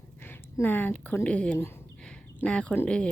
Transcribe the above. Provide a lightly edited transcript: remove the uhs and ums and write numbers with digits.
นาคนอื่น นาคนอื่น